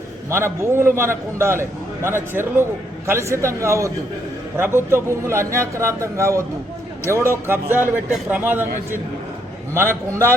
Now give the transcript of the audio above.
మన భూములు మనకు ఉండాలి, మన చెరువులు కలుషితం కావద్దు, ప్రభుత్వ భూములు అన్యాక్రాంతం కావద్దు, ఎవడో కబ్జాలు పెట్టే ప్రమాదం నుంచి మనకు ఉండాలి.